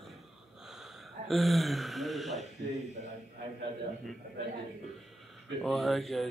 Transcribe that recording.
Well, hi guys.